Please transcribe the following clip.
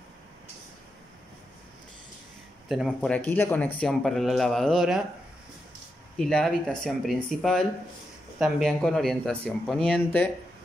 Tenemos por aquí la conexión para la lavadora y la habitación principal, también con orientación poniente.